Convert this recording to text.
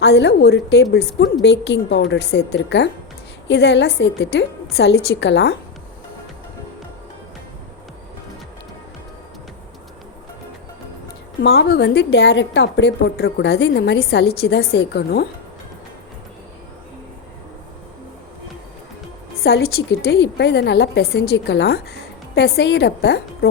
அதில் ஒரு table spoon baking powder சேர்த்துருக்கேன். இதெல்லாம் சேர்த்துட்டு சலிச்சிக்கலாம். மாவை வந்து டைரெக்டாக அப்படியே போட்டுறக்கூடாது, இந்த மாதிரி சலிச்சு தான் சேர்க்கணும். சலிச்சுக்கிட்டு இப்போ இதை நல்லா பிசைஞ்சிக்கலாம். பிசையிறப்ப